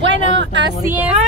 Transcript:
Bueno, así es.